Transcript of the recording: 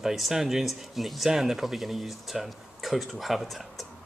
Bay sand dunes. In the exam, they're probably going to use the term coastal habitat.